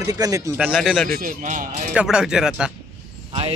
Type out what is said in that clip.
ತಿಕ್ಕೊಂದಿತ್ತು ನಡು ನಡು ಇಷ್ಟಪಡ ವಿಚಾರತ್ತ.